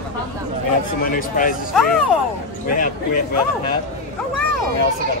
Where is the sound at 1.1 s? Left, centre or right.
Left.